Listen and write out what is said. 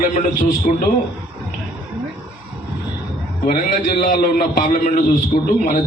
Parliament చూసుకుంటూ, వరంగల్ జిల్లాలో ఉన్న పార్లమెంటు చూసుకుంటూ మన.